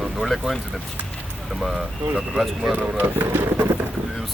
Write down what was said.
ಒಂದು ಒಳ್ಳೆ ಕೋಇನ್ಸಿಡೆನ್ಸ್, ನಮ್ಮ ಡಾಕ್ಟರ್ ರಾಜ್ಕುಮಾರ್ ಅವರ.